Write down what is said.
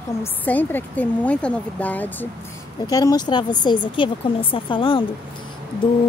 Como sempre, aqui tem muita novidade. Eu quero mostrar a vocês aqui, vou começar falando do